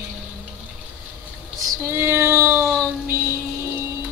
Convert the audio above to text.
Tell me.